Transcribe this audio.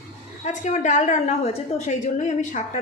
আজকে আমার ডাল রান্না হয়েছে, তো সেই জন্যই আমি শাকটা।